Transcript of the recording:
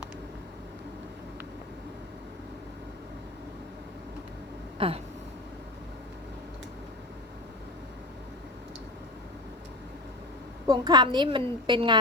อ่ะ โป่งคามนี้มันเป็นงาน